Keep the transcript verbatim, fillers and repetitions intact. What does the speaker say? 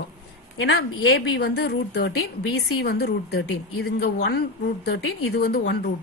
ஏன்னா ஏபி வந்து root thirteen, PC வந்து ரூட் தேர்ட்டீன். இது இங்கே one root thirteen, இது வந்து ஒன் ரூட்.